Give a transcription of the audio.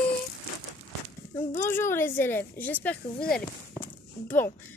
Donc bonjour les élèves, j'espère que vous allez bien. Bon.